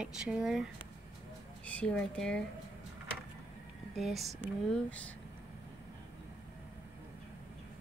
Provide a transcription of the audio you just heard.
Trailer, you see right there, this moves.